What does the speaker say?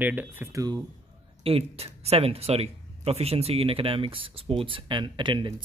Fifth to eighth, seventh, sorry, proficiency in academics, sports and attendance.